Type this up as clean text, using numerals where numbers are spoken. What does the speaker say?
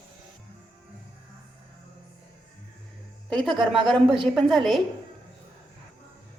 तर इथं गरमागरम भजे पण झाले.